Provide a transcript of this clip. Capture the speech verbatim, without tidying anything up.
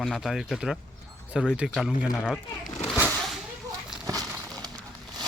आपण आता एकत्र सर्व इथे काढून घेणार आहोत.